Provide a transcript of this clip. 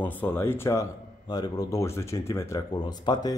Consolă aici, are vreo 20 de centimetri acolo în spate.